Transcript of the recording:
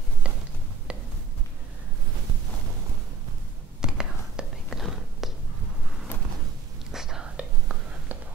Take out the big knots, starting from the.